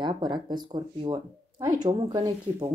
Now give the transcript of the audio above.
Apărat pe Scorpion. Aici o muncă în echipă.